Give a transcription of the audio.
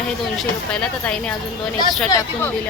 आहे 200 रुपयाला, तर ताईने अजून दोन एक्स्ट्रा टाकून दिले.